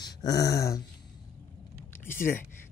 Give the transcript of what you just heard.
うん。失礼。